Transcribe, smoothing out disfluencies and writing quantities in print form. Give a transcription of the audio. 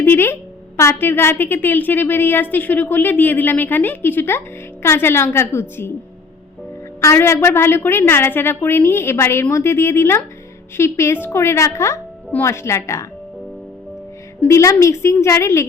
ধীরে পাত্রের গা থেকে তেল ছেড়ে বেরিয়ে আসতে শুরু করলে দিয়ে দিলাম এখানে কিছুটা কাঁচা লঙ্কা কুচি। আরও একবার ভালো করে নাড়াচাড়া করে নিয়ে এবার এর মধ্যে দিয়ে দিলাম সেই পেস্ট করে রাখা মশলাটা। দিলাম মিক্সিং জারে।